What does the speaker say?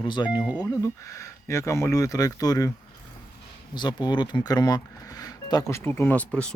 Заднього огляду, яка малює траєкторію за поворотом керма. Також тут у нас присутня.